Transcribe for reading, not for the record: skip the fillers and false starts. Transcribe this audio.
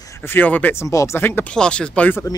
A few other bits and bobs. I think the plush is both at the